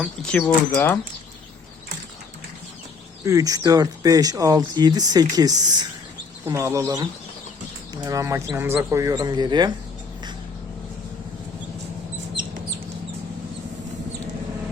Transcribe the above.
2 burada. 3, 4, 5, 6, 7, 8. Bunu alalım. Hemen makinemize koyuyorum geri.